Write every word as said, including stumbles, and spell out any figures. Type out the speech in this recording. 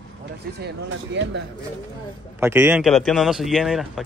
Ahora sí se llenó la tienda. Para que digan que la tienda no se llena, mira.